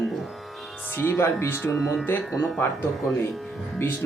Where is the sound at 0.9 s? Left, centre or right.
Left.